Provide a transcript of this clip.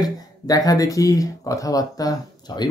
দেখা দেখি, কথাবার্তা সবই।